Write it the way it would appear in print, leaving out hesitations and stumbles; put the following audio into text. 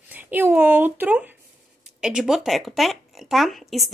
E o outro é de boteco, tá? Isso.